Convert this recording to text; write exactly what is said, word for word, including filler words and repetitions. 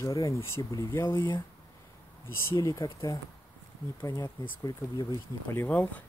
Жары они все были вялые, висели как-то непонятно, и сколько бы я бы их ни поливал.